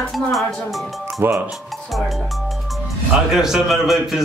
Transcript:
Hayatımdan harcamayayım. Var. Söyle. Arkadaşlar merhaba, hepiniz.